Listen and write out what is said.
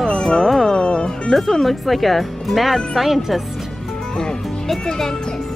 Oh, this one looks like a mad scientist. It's a dentist.